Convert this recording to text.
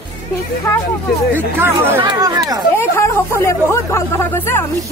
শিক্ষাৰ সহায়ত। এইষাৰ সকলোৱে বহুত ভাল কথা কৈছে। আমি।